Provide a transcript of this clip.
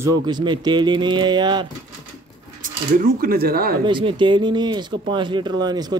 Joke, इसमें तेल ही नहीं है यार। अबे रुक न जरा। अबे इसमें तेल ही नहीं है, इसको 5 लीटर लाने, इसको।